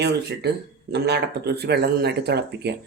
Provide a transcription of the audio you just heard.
ഒഴിച്ചിട്ട് നമ്മൾ അടപ്പത്ത് വെച്ച് വെള്ളം നന്നായിട്ട് തിളപ്പിക്കുക.